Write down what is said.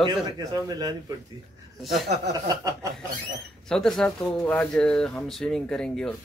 कैमरे के सामने लानी पड़ती है। सफदर साहब, तो आज हम स्विमिंग करेंगे और।